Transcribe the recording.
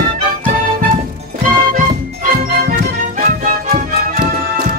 (no speech)